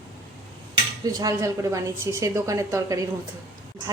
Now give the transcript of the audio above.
একটু ঝাল ঝাল করে বানিয়েছি, সে দোকানের তরকারির মতো।